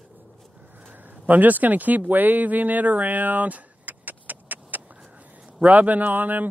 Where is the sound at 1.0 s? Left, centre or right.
Right.